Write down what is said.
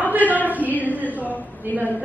然后最终的其实是说，你们。